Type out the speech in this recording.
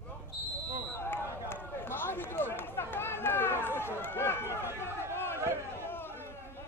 Ma arbitro!